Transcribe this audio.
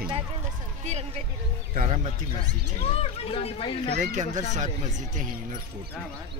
तारामती मस्जिद है। किले के अंदर 7 मस्जिदें हैं इनर फोर्ट में।